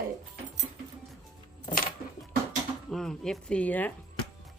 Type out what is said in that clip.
FC นะ